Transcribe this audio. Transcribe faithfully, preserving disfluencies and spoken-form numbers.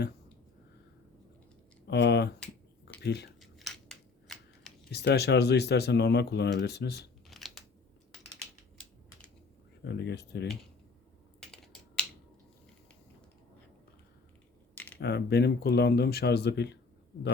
A pil. İster şarjlı istersen normal kullanabilirsiniz. Şöyle göstereyim. Yani benim kullandığım şarjlı pil.